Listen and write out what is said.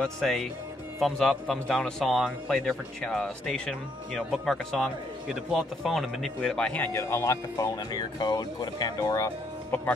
Let's say thumbs up, thumbs down a song, play a different station, you know, bookmark a song. You had to pull out the phone and manipulate it by hand. You had to unlock the phone, enter your code, go to Pandora, bookmark.